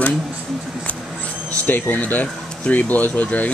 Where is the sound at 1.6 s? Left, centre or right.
Left.